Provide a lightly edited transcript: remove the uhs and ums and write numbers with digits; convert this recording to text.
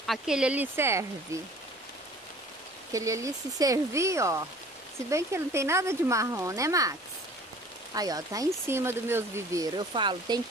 Aquele ali serve. Aquele ali se servir, ó. Se bem que ele não tem nada de marrom, né, Max? Aí, ó, tá em cima dos meus viveiros. Eu falo, tem que